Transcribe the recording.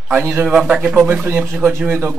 Ani żeby wam takie pomysły nie przychodziły do